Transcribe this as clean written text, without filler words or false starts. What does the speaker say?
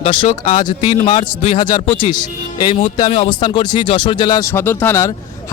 দর্শক, আজ 3 মার্চ 2025। এই মুহূর্তে আমি অবস্থান করছি যশোর জেলার সদর থানার।